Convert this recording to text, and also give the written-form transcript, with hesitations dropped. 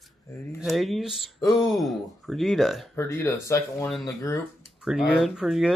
Hades. Hades. Ooh. Perdita. Perdita, second one in the group. Pretty good, pretty good.